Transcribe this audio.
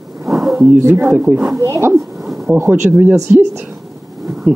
Язык такой. Он хочет меня съесть?